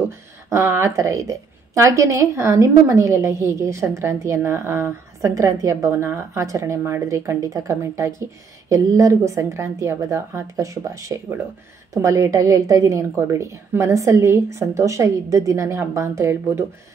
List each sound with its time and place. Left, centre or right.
0.5 s a woman's voice: right
5.3 s a woman's voice: right